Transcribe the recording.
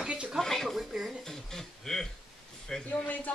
Get your cup, I'll put root beer in it. You want me to